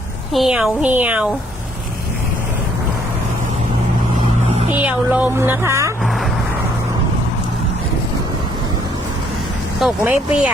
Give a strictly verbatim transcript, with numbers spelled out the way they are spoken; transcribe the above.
เหี่ยวเหี่ยว เหี่ยวลมนะคะ ตกไม่เปียก